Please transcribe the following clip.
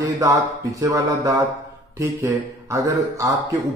ये दांत, पीछे वाला दांत, ठीक है, अगर आपके।